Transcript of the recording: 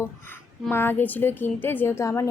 মা গেছিলো কিনতে, যেহেতু আমার।